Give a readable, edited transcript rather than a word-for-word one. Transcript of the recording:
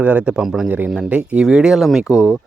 గారు అయితే పంపడం జరిగిందండి. ఈ వీడియోలో మీకు